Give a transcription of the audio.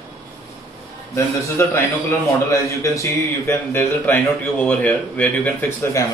Then this is the trinocular model. As you can see, there is a trino tube over here where you can fix the camera.